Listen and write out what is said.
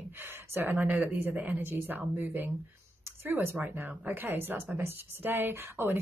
So, and I know that these are the energies that are moving through us right now. Okay, so that's my message for today. Oh, and if